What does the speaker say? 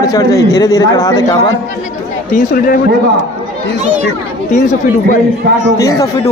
चढ़ जाही, धीरे धीरे चढ़ाथे काबर। 300 लीटर है, 300 फीट, 300 फीट ऊपर है, 300 फीट।